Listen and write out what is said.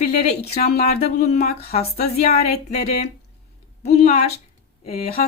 Misafirlere ikramlarda bulunmak, hasta ziyaretleri, bunlar.